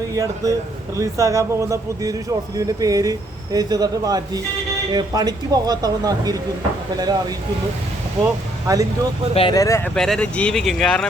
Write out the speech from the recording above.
ഈ അടുത്ത് റിലീസാകാൻ പോകുന്ന പുതിയൊരു ഷോർട്ട് ഫിലിമിന്റെ പേര് ചെറുതായിട്ട് മാറ്റി പണിക്ക് പോകാത്തവന്നാക്കിയിരിക്കുന്നു. അപ്പോൾ എല്ലാവരും അറിയിക്കുന്നു. അപ്പോൾ അലിൻ ജോസ് പെരേര ജീവിക്കും. കാരണം.